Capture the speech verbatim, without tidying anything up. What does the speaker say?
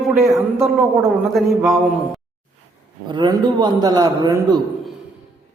అందరిలో కూడా ఉన్నదని భావము. రెండు వందల రెండు.